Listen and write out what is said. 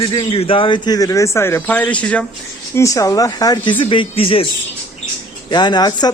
Dediğim gibi davetiyeleri vesaire paylaşacağım. İnşallah herkesi bekleyeceğiz. Yani aksat.